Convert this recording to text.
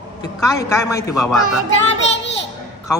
ते काय काय माहिती बाबा आता. स्ट्रॉबेरी. खाऊ.